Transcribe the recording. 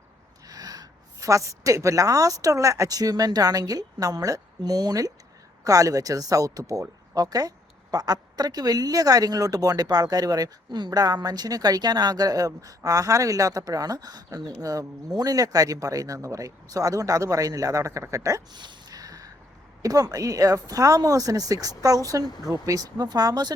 First ഇപ്പോൾ ലാസ്റ്റുള്ള achievement ആണെങ്കിൽ നമ്മൾ മൂണിൽ കാല് വെച്ചത്, south Paul. Okay, അപ്പം അത്രയ്ക്ക് വലിയ കാര്യങ്ങളിലോട്ട് പോകണ്ട. ഇപ്പോൾ ആൾക്കാർ പറയും, ഇവിടെ ആ മനുഷ്യനെ കഴിക്കാൻ ആഹാരമില്ലാത്തപ്പോഴാണ് മൂണിലെ കാര്യം പറയുന്നതെന്ന് പറയും. സോ അതുകൊണ്ട് അത് പറയുന്നില്ല, അതവിടെ കിടക്കട്ടെ. ഇപ്പം ഈ ഫാമേഴ്സിന് 6,000 റുപ്പീസ്, ഇപ്പം ഫാമേഴ്സിന്.